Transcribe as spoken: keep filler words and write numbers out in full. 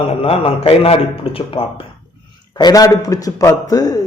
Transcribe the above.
நான் கைநாடி பிடிச்சி பார்ப்பேன். கைநாடி பிடிச்சி பார்த்து.